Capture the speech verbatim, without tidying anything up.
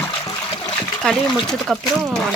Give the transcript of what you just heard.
கழுவி முடிச்சதுக்கப்புறம்.